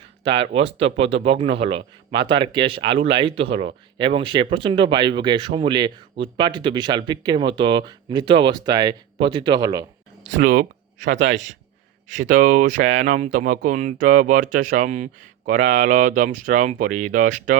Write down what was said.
তার অস্তপদ ভগ্ন হল, মাথার কেশ আলুলায়িত হল এবং সে প্রচণ্ড বায়ুবেগে সমূলে উৎপাটিত বিশাল বৃক্ষের মতো মৃত অবস্থায় পতিত হল। শ্লোক 27। শীতৌ শয়ানম তমকুণ্ঠ বর্চসম করালদংষ্ট্রম পরিদষ্ট।